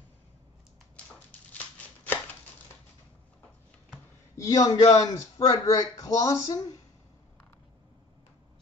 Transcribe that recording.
Young Guns, Fredrik Claesson.